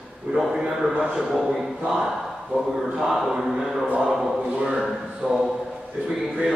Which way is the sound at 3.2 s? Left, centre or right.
Centre.